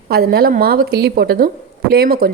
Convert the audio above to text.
அதனால மாவை கிள்ளி போட்டதும் ஃப்ளேமை கொஞ்சம்